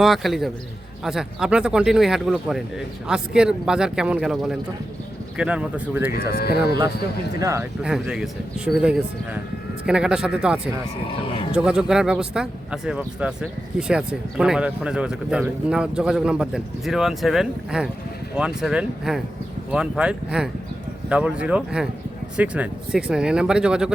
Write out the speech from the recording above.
নোয়াখালী যাবে। আচ্ছা, আপনারা তো কন্টিনিউ এই হাটগুলো করেন, আজকের বাজার কেমন গেল বলেন তো? কেনার মতো সুবিধা গেছে আজকে। কেনার মতো। লাস্টেও কিনছি না, একটু সুবিধা গেছে। সুবিধা গেছে। হ্যাঁ। কেনাকাটার সাথে তো আছে? হ্যাঁ, আছে ইনশাল্লাহ। যোগাযোগ করার ব্যবস্থা আছে, ব্যবস্থা আছে। কিসে আছে? ফোনে? ফোনে যোগাযোগ করতে হবে। না, যোগাযোগ নাম্বার দেন। 017 17 15 00 69। 69, এই নাম্বারে যোগাযোগ।